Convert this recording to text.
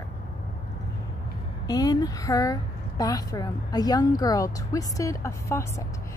In her bathroom, a young girl twisted a faucet.